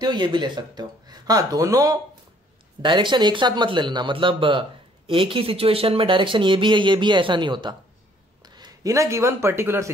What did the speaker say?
हो, ये भी ले सकते हो। हाँ, दोनों डायरेक्शन एक साथ मत ले लेना, मतलब एक ही सिचुएशन में डायरेक्शन ये भी है ये भी है, ऐसा नहीं होता। In a given particular.